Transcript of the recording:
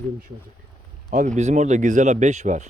Görmüş olacak. Abi bizim orada Gizela 5 var.